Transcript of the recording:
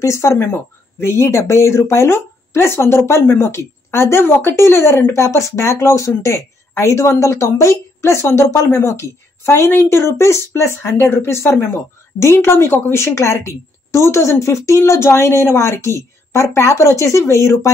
For memo, 1075 రూపాయలు plus 100 రూపాయలు మెమోకి. అదే ఒకటి లేదా రెండు పేపర్స్ బ్యాక్లాగ్స్ ఉంటే 590 ప్లస్ 100 రూపాయలు మెమోకి, 590 rupees plus 100 rupees for memo. దీంట్లో మీకు ఒక విషయం క్లారిటీ, 2015లో జాయిన్ అయిన వారికి పర్ పేపర్ వచ్చేసి 1000 రూపాయలు.